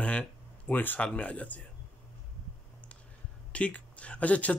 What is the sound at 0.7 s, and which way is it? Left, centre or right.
Speech, left.